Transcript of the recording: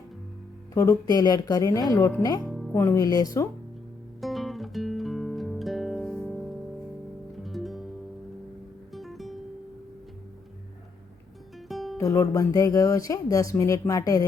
થોડુંક તેલ એડ કરીને લોટને કૂણવી લેશું. તો લોટ બંધાઈ ગયો છે. 10 મિનિટ માટે.